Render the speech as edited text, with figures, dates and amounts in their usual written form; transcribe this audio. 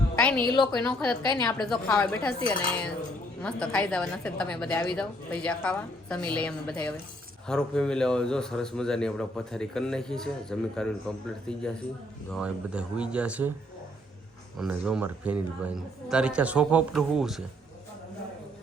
કાંઈ નહીં, એ લોકો ન ખાતા, કાંઈ નહીં, આપણે જો ખાવા બેઠા છીએ અને મસ્ત ખાઈ જવાના છે. તમે બધા આવી જાઓ ભજીયા ખાવા, જમી લઈએ અમે બધા હવે. સારું ફેમિલી, હવે જો સરસ મજાની આપણે પથારી કરી નાખી છે, જમી કાઢીને કમ્પ્લીટ થઈ ગયા છે. જો અહીં બધા હુઈ ગયા છે અને જો મારે ફેનિલભાઈ, તારી ક્યાં સોફા ઉપર હુવું છે?